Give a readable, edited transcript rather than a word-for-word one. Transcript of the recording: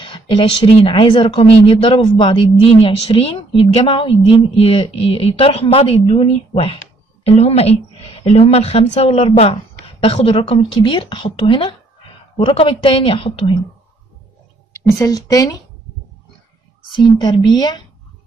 20 عايزة رقمين يتضربوا في بعض يديني 20، يتجمعوا يديني يطرحوا من بعض يدوني 1، اللي هما إيه؟ اللي هما الخمسة والأربعة. باخد الرقم الكبير أحطه هنا والرقم التاني أحطه هنا. مثال التاني س تربيع.